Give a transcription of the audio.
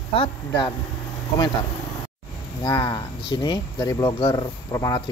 Lihat dan komentar. Nah, di sini dari blogger Permana.